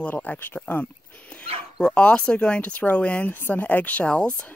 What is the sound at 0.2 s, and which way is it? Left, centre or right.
Speech, left.